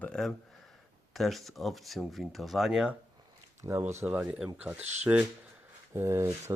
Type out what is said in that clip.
BM, też z opcją gwintowania, na mocowanie MK3. Co